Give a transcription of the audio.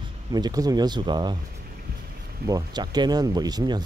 뭐 이제 근속 연수가 뭐 작게는 뭐 20년.